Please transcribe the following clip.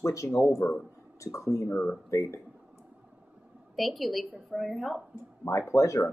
Switching over to cleaner vaping. Thank you, Leaford, for all your help. My pleasure.